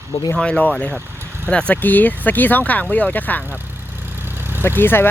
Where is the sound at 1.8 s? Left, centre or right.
Left.